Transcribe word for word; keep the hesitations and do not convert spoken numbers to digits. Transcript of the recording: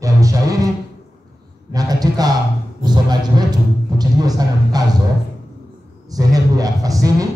Ya ushairi, na katika usomaji wetu tutilie sana mkazo sehemu ya fasihi.